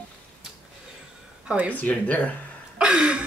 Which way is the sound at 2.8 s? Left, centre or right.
Centre.